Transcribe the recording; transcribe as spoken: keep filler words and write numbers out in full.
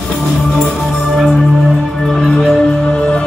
(no speech)